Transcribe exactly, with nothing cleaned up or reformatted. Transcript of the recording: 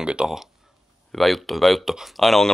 Toho. Hyvä juttu, hyvä juttu. Ainoa ongelma.